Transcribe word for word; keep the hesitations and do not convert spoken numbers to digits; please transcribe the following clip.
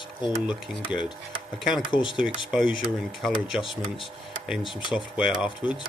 All looking good. I can of course do exposure and colour adjustments in some software afterwards.